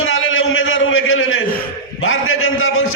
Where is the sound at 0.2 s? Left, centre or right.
Left.